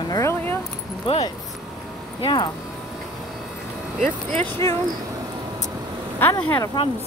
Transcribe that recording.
Earlier, but yeah, this issue, I done had a problem.